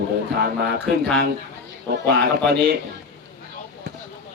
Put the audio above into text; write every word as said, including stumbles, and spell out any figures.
เดินทางมาครึ่งทางกว่าๆครับตอนนี้